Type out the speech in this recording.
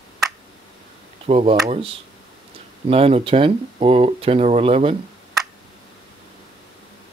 12 hours, 9 or 10, or 10 or 11.